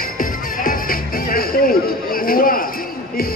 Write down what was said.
1, 2, 3.